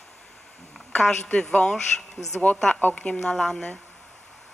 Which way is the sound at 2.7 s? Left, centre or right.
Left.